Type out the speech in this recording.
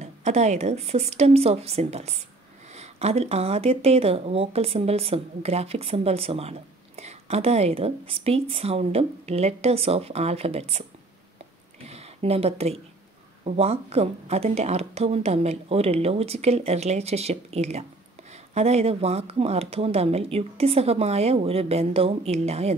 അതായത് systems of symbols. അതിൽ ആദ്യത്തേത് വോക്കൽ സിമ്പിൾസും ഗ്രാഫിക് സിമ്പിൾസുമാണ്, അതായത് സ്പീച്ച് സൗണ്ടും ലെറ്റേഴ്സ് ഓഫ് ആൽഫബറ്റ്സും. നമ്പർ 3, വാക്കും അതിന്റെ അർത്ഥവും തമ്മിൽ ഒരു ലോജിക്കൽ റിലേഷൻഷിപ്പ് ഇല്ല. അതായത് വാക്കും അർത്ഥവും തമ്മിൽ യുക്തിസഹമായ ഒരു ബന്ധവും ഇല്ല എന്ന്.